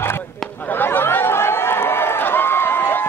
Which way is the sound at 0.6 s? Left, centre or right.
Left.